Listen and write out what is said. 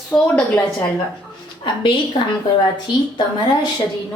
100 ડગલા ચાલવા. આ બે કામ કરવાથી તમારા શરીરનું